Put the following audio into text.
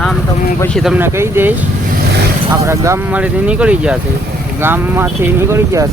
નામ તો હું પછી તમને કહી દઈશ. આપણા ગામમાંથી નીકળી ગયા છે, ગામમાંથી નીકળી ગયા.